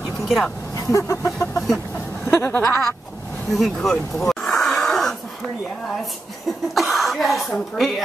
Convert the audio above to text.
You can get out. Good boy. You have some pretty eyes. You have some pretty